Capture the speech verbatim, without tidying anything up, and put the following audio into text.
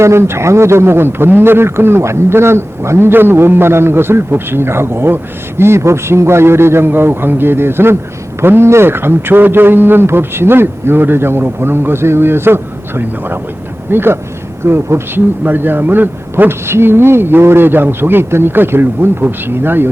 장의 제목은 번뇌를 끄는 완전한 완전 원만한 것을 법신이라 하고, 이 법신과 여래장과의 관계에 대해서는 번뇌 감추어져 있는 법신을 여래장으로 보는 것에 의해서 설명을 하고 있다. 그러니까 그 법신 말하자면은 법신이 여래장 속에 있다니까 결국은 법신이나